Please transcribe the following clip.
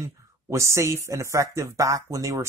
was safe and effective back when they were